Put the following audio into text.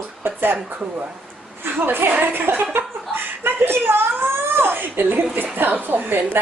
ประจำครัว โอเค น่ากินมาก อย่าลืมติดตามคอมเมนต์นะ